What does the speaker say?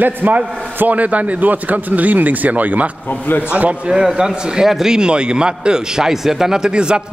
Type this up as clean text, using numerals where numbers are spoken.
Letztes Mal vorne, du hast die ganzen Riemen-Dings hier neu gemacht. Komplett. Ja, ganz Er hat Riemen neu gemacht. Oh, scheiße. Dann hat er den Satz.